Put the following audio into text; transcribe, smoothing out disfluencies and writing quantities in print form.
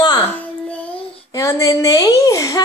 É o neném?